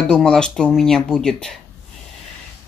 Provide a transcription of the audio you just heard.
Думала, что у меня будет.